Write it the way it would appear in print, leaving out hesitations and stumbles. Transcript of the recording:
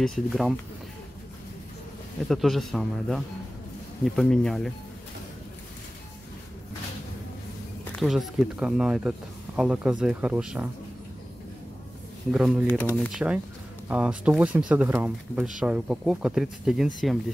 10 грамм. Это то же самое, да? Не поменяли. Тоже скидка на этот Алаказе хорошая. Гранулированный чай. 180 грамм. Большая упаковка. 31,70.